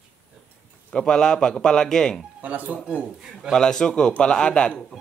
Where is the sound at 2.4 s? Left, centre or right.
Right.